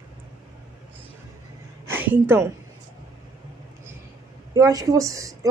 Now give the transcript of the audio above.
Então, eu acho que